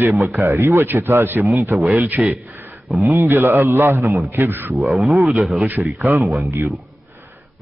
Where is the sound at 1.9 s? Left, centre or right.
Right.